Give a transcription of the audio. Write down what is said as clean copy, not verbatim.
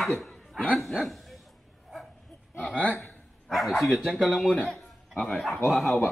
Sige. Yan, yan. Okay. Okay, sige, dyan ka lang muna. Okay, ako hahawak.